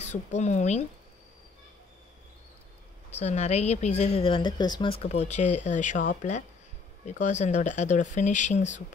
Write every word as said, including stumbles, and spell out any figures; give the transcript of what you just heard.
Super moving. So நிறைய pieces இது வந்து கிறிஸ்மஸ்க்கு போச்சு ஷாப்பில். Because அதோட அதோட ஃபினிஷிங் சூப்பர்.